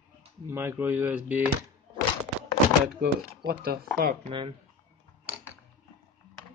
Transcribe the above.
Micro USB. That go. What the fuck, man?